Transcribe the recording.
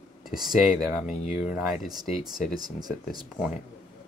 To say that I'm a United States citizen at this point.